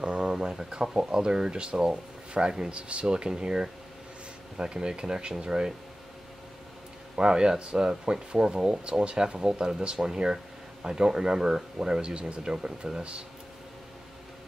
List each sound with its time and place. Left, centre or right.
0.0 s a sound: right
0.9 s speech: centre
7.2 s speech: right